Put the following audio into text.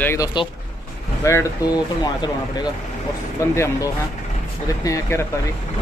जाएगी दोस्तों। बेड तो चढ़वाना पड़ेगा और बंदे हम दो हैं, तो देखते हैं क्या रहता है अभी।